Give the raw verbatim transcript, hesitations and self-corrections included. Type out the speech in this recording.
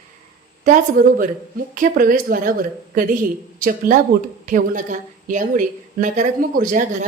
त्याचबरोबर मुख्य प्रवेशद्वारावर कधीही चपला बूट ठेवू नका, यामुळे नकारात्मक ऊर्जा घरा.